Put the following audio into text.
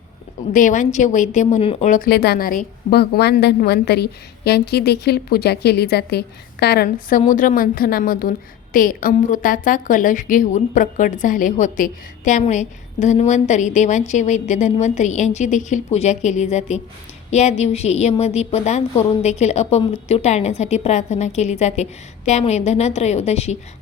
देवांचे वैद्य म्हणून ओळखले जाणारे भगवान धन्वंतरी यांची देखील पूजा केली जाते, कारण समुद्र मंथनामधून ते अमृताचा कलश घेऊन प्रकट झाले होते. त्यामुळे धन्वंतरी, देवांचे वैद्य धन्वंतरी यांची देखील पूजा केली जाते. या दिवशी यमदीपदान करून देखील अपमृत्यू टाळण्यासाठी प्रार्थना केली जाते. त्यामुळे धनत्रयोदशी.